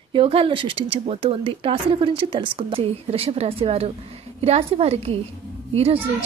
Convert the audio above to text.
యోగాలను సృష్టించబోతూ ఉంది. రాశుల గురించి తెలుసుకుందాం. వృషభ రాశి వారు. ఈ రాశి వారికి ఈ రోజు నుంచి